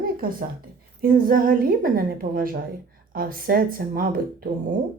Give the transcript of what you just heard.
Й казати, він взагалі мене не поважає, а все це, мабуть, тому,